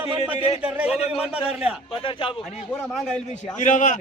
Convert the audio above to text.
धरल्या, मनमा धरल्या. आणि गोरा मागायला विषय.